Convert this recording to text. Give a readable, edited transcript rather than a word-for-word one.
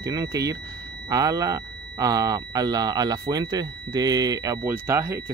Tienen que ir a la fuente de voltaje que